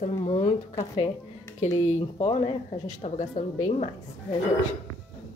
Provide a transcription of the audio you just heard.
Muito café, aquele em pó, né? A gente tava gastando bem mais, né, gente?